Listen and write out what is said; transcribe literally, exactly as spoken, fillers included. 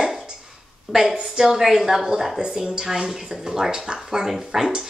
But it's still very leveled at the same time because of the large platform in front.